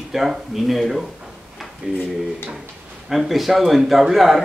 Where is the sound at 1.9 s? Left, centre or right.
Right.